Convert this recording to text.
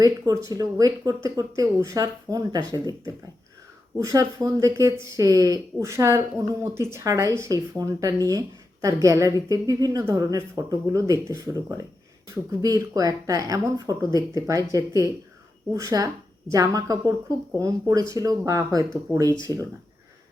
Wait করছিল। Wait করতে করতে উষার ফোনটা সে দেখতে পায়। উষার ফোন দেখে সে উষার অনুমতি ছাড়াই সেই ফোনটা নিয়ে তার গ্যালারিতে বিভিন্ন ধরনের ফটোগুলো দেখতে শুরু করে। সুখবীর কয়েকটা এমন ফটো দেখতে পায় যেতে উষা জামা কাপড় খুব কম পরেছিল বা হয়তো পরেই ছিল না।